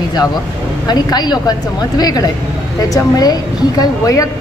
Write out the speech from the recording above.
जावं आणि काही लोकांचं मत वेगळं आहे. त्याच्यामुळे ही काही वैयक्तिक.